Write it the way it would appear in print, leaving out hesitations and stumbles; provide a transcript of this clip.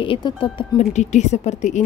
Itu tetap mendidih seperti ini.